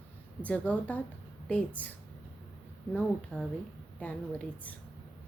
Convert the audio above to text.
जगवतात तेच, न उठावे त्यांवरीच.